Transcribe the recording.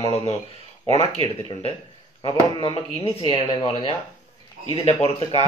നമ്മളൊന്ന് ഉണക്കിയെടുത്തിട്ടുണ്ട്. അപ്പം നമുക്ക് ഇനി ചെയ്യണമെന്ന് പറഞ്ഞാൽ ഇതിന്റെ പുറത്ത്.